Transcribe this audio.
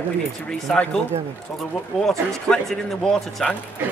We need to recycle, so the water is collected in the water tank.